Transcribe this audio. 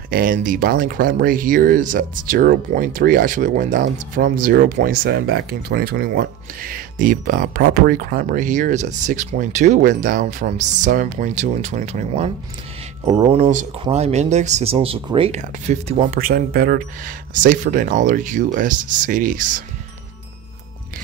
And the violent crime rate here is at 0.3, actually went down from 0.7 back in 2021. The property crime rate here is at 6.2, went down from 7.2 in 2021. Orono's crime index is also great at 51% better, safer than other U.S. cities.